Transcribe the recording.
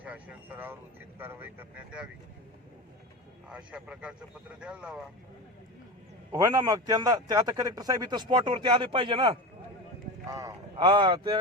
शासन स्तरावर उचित कारवाई करण्यात यावी, अशा प्रकारचं पत्र द्यायला लावा. होय ना, मग त्यांना ते आता कलेक्टर साहेब इथं स्पॉटवरती आले पाहिजे ना. हा. हा, ते.